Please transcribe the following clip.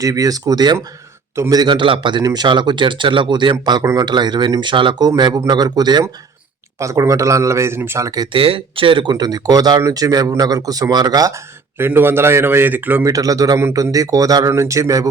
జీబీఎస్కు ఉదయం 9 గంటల 10 నిమిషాలకు, జడ్చర్లకు ఉదయం 11 గంటల 20 నిమిషాలకు, మహబూబ్ నగర్కు ఉదయం 11 గంటల 45 నిమిషాలకైతే చేరుకుంటుంది. కోదాడ నుంచి మహబూబ్ నగర్కు సుమారుగా 285 కిలోమీటర్ల దూరం ఉంటుంది. కోదాడ నుంచి మహబూబ్